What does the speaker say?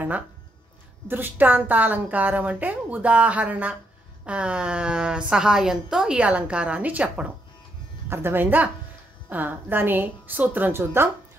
దృష్టాంతాలంకారం అంటే ఉదాహరణ సహాయంతో ఈ అలంకారాన్ని చెప్పడం. అర్థమైందా? దాని సూత్రం చూద్దాం.